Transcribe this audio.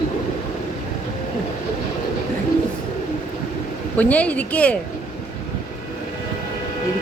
കുഞ്ഞെ ഇരിക്കേ.